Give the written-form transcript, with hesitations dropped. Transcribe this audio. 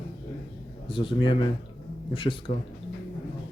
Zrozumiemy nie wszystko.